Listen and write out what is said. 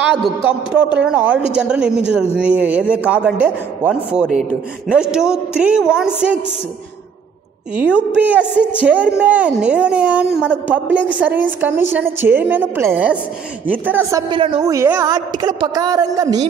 Comptroller and audit general నియమించడం జరుగుతుంది. ఏదే కాగ్ అంటే 148. Next 316 UPSC chairman, union మనకు public service commission అనే చైర్మన్ ప్లస్ ఇతర సభ్యులను ఏ ఆర్టికల్ ప్రకారంగా?